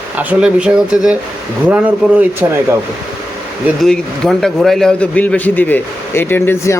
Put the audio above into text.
আসলে বিষয় হচ্ছে যে ঘোরানোর কোনো ইচ্ছা নাই কাউকে, যে 2 ঘন্টা ঘোরাইলে হয়তো বিল বেশি দিবে, এই টেন্ডেন্সি।